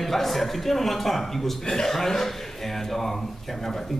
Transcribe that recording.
I said to dinner one time. He was speaking French and can't remember, I think.